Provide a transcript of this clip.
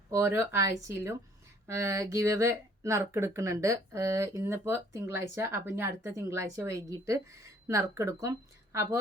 ഓരോ ആഴ്ചയിലും give away നറുക്കെടുക്കുന്നുണ്ട്. ഇന്നിപ്പോൾ തിങ്കളാഴ്ച, അപ്പം ഇനി അടുത്ത തിങ്കളാഴ്ച വൈകിട്ട് നറുക്കെടുക്കും. അപ്പോൾ.